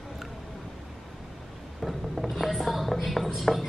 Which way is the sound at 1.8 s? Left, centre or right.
Centre.